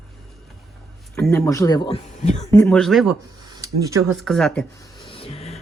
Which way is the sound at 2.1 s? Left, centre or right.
Left.